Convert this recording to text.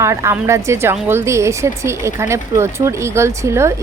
আর আমরা যে জঙ্গল দিয়ে এসেছি এখানে প্রচুর ঈগল ছিল।